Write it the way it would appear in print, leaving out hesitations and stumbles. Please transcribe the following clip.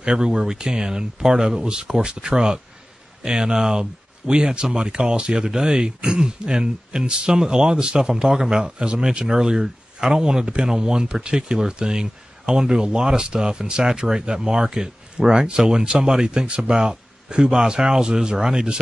everywhere we can. And part of it was, of course, the truck. And we had somebody call us the other day, and a lot of the stuff I'm talking about, as I mentioned earlier, I don't want to depend on one particular thing. I want to do a lot of stuff and saturate that market. Right. So when somebody thinks about who buys houses or I need to